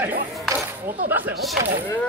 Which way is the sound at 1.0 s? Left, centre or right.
Right.